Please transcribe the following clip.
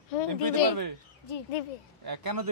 MP হতে পারবে? জি, দিবে। কেন?